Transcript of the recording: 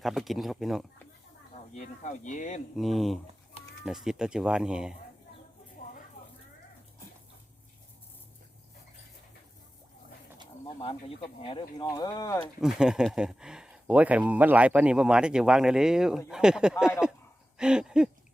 ครับไปกินครับพี่น้อง ข้าวเย็นข้าวเย็น นี่นาซิดตะจิวานแห อันหมอหมานก็อยู่กับแหเด้อพี่น้องเอ้ย โอ้ยขันมันหลายปานนี้ประมาณที่จะวางได้แล้ว อยู่กับคนไทยดอก